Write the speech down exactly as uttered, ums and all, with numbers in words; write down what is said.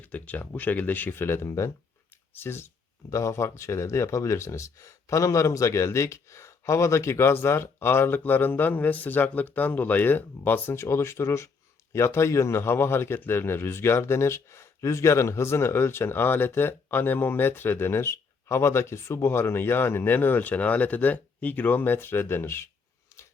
Çıktıkça bu şekilde şifreledim ben. Siz daha farklı şeyler de yapabilirsiniz. Tanımlarımıza geldik. Havadaki gazlar ağırlıklarından ve sıcaklıktan dolayı basınç oluşturur. Yatay yönlü hava hareketlerine rüzgar denir. Rüzgarın hızını ölçen alete anemometre denir. Havadaki su buharını yani nemi ölçen alete de higrometre denir.